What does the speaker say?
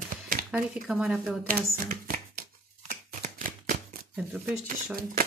Clarifică Marea Preoteasă pentru peștișori.